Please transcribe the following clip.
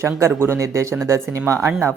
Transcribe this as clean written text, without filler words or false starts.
ಶಂಕರ್ ಗುರು ನಿರ್ದೇಶನದ ಸಿನಿಮಾ ಅಣ್ಣ.